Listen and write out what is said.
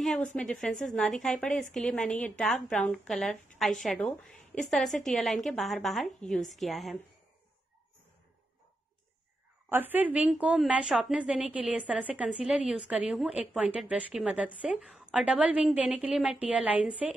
है उसमें डिफरेंसेस ना दिखाई पड़े, इसके लिए मैंने ये dark brown colour eye shadow इस तरह से टीयर लाइन के बाहर बाहर यूज किया है। और फिर विंग को मैं शार्पनेस देने के लिए इस तरह से कंसीलर यूज कर रही हूँ एक पॉइंटेड ब्रश की मदद से, और डबल विंग देने के लिए मैं टीयर लाइन से